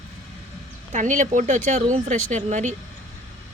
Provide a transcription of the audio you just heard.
தண்ணியில் போட்டு வச்சா ரூம் ஃப்ரெஷ்னர் மாதிரி.